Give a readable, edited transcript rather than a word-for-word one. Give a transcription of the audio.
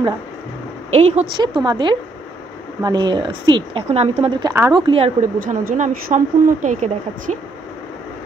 এই হচ্ছে তোমাদের মানে সিট। এখন আমি তোমাদেরকে আরও ক্লিয়ার করে বোঝানোর জন্য আমি সম্পূর্ণটা এঁকে দেখাচ্ছি।